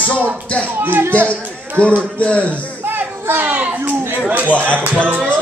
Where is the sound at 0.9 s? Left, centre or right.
Right.